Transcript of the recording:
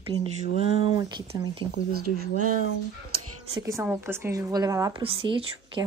Do João, aqui também tem coisas do João. Isso aqui são roupas que eu vou levar lá pro sítio, que é